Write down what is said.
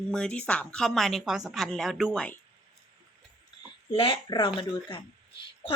มือที่สามเข้ามาในความสัมพันธ์แล้วด้วย และเรามาดูกัน